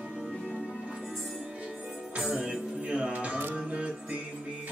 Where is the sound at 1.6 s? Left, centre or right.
Right.